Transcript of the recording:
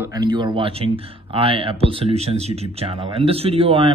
And you are watching iApple Solutions YouTube channel. In this video, I